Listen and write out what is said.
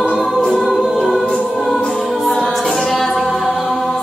So take it as it comes.